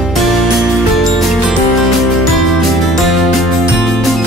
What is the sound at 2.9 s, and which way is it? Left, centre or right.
Music, centre.